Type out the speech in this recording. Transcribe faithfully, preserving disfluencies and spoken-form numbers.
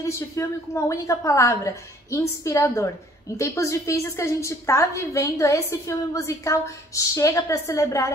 Este filme com uma única palavra: inspirador. Em tempos difíceis que a gente tá vivendo, esse filme musical chega para celebrar.